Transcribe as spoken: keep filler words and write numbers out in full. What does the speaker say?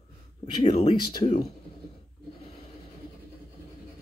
We should get at least two.